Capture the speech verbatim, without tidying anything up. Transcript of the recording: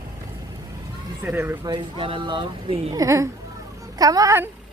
He said everybody's gonna love me. Come on.